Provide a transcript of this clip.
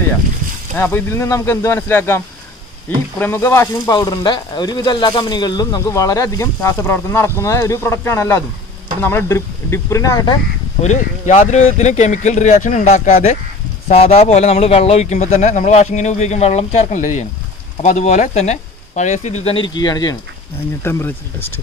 ചെയ്യാം. അപ്പോൾ ഇതിൽ നിന്ന് നമുക്ക് എന്ത് മനസ്സിലാക്കാം? ഈ പ്രമുഖ വാഷിംഗ് പൗഡറിന്റെ ഒരുവിധ എല്ലാ കമ്പനികളിലും നമുക്ക് വളരെയധികം രാസപ്രവർത്തനം നടക്കുന്ന ഒരു പ്രൊഡക്റ്റാണ് എല്ലാതും. അപ്പോൾ നമ്മുടെ ഡിപ്രിനാകട്ടെ ഒരു യാതൊരു വിധത്തിലും കെമിക്കൽ റിയാക്ഷൻ ഉണ്ടാക്കാതെ സാധാ പോലെ നമ്മൾ വെള്ളം ഒഴിക്കുമ്പോൾ തന്നെ നമ്മൾ വാഷിങ്ങിന് ഉപയോഗിക്കും വെള്ളം ചേർക്കണില്ലേ ചെയ്യുന്നത്. അപ്പോൾ അതുപോലെ തന്നെ പഴയ സ്ഥിതിയിൽ തന്നെ ഇരിക്കുകയാണ് ചെയ്യുന്നത്. Temperature test.